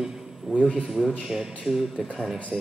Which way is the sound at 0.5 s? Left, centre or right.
Left.